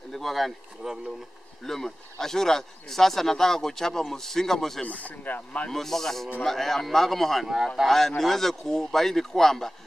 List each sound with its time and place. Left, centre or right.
0.1 s speech: centre
0.8 s speech: centre
1.6 s speech: centre
4.8 s speech: left
5.7 s speech: centre
7.4 s speech: centre